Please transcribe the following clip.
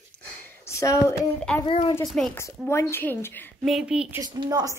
So if everyone just makes one change, maybe just not